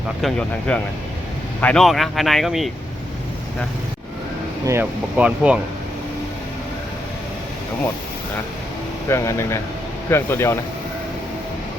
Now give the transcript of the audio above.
น็อตเครื่องยนต์ทางเครื่องนะ ภายนอกนะ ภายในก็มีอีก นะ นี่อุปกรณ์พ่วง ทั้งหมดนะ เครื่องอันหนึ่งนะ เครื่องตัวเดียวนะ